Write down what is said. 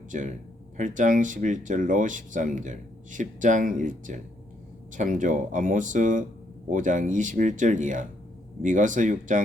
6절, 8장 11절로 13절, 10장 1절. 참조 아모스 5장 21절 이하, 미가서 6장.